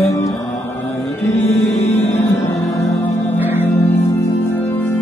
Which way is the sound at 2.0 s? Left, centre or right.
Left.